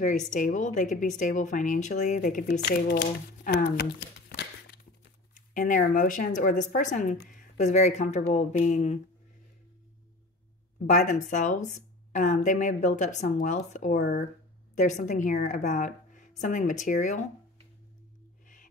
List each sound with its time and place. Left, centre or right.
0.0 s speech: left
2.6 s speech: left
4.3 s a sound: left
7.2 s speech: left
10.9 s speech: left